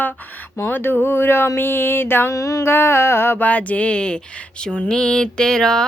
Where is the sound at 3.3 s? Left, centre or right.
Left.